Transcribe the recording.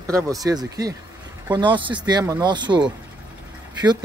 Para vocês aqui com o nosso sistema, nosso Filtek.